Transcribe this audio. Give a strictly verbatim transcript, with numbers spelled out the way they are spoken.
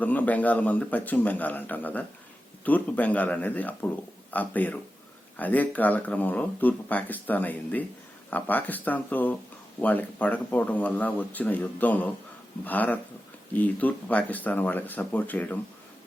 ఇప్పుడున్న బెంగాల్ మంది పశ్చిమ బెంగాల్ అంటాం కదా, తూర్పు బెంగాల్ అనేది అప్పుడు ఆ పేరు. అదే కాలక్రమంలో తూర్పు పాకిస్తాన్ అయింది. ఆ పాకిస్తాన్తో వాళ్ళకి పడకపోవడం వల్ల వచ్చిన యుద్ధంలో భారత్ ఈ తూర్పు పాకిస్తాన్ వాళ్ళకి సపోర్ట్ చేయడం.